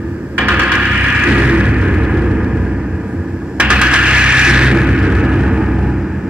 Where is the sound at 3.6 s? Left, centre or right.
Centre.